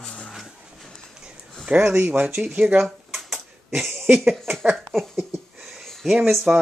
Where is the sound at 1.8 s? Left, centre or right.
Right.